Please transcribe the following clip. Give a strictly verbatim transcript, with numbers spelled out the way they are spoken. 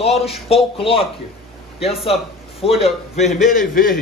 Paul Clock. Tem essa folha vermelha e verde.